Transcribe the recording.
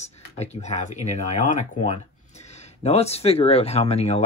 like you have in an ionic one. Now let's figure out how many